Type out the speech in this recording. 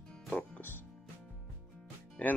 Trocas. And